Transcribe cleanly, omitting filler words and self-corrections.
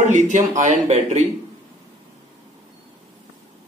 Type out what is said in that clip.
Lithium ion battery.